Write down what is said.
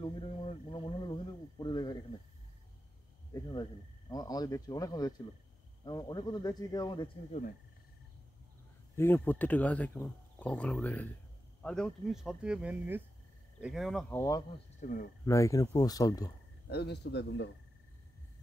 লুঙ্গি টুঙ্গি মনে হলো লুঙ্গি পরে এখানে এখানে দাঁড়িয়েছিল, আমাদের দেখছিল, অনেকক্ষণ দেখছিল, অনেকক্ষণ তো দেখছি, কেউ আমার দেখছি কিন্তু কেউ নেই। এখানে প্রত্যেকটা গাছ কেমন কঙ্কালের মতো গেছে। আর দেখো তুমি সব থেকে মেন জিনিস, এখানে কোনো হাওয়ার কোনো সিস্টেম নেই। না, এখানে পুরো শব্দ, একদম নিস্তব্ধ একদম। দেখো।